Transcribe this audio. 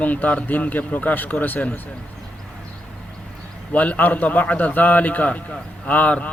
তার দ্বীনকে প্রকাশ করেছেন। ওয়াল আরদ বা'দা যালিকা, আর।